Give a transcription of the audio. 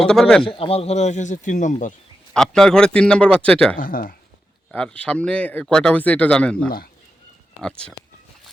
বলতে পারবেন? আমার ঘরে এসেছে 3 নম্বর। আপনার ঘরে 3 নম্বর বাচ্চা এটা? হ্যাঁ। আর সামনে কয়টা হয়েছে এটা জানেন না? না। আচ্ছা।